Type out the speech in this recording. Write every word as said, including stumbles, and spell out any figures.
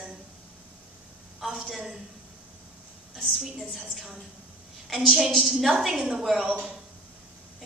Often a sweetness has come and changed nothing in the world.